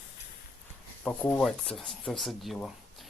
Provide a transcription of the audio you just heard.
Пакувати це все діло.